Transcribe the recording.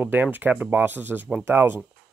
Damage cap to bosses is 1,000.